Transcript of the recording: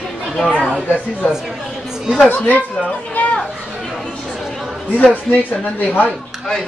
No, I guess these are snakes now. These are snakes and then they hide.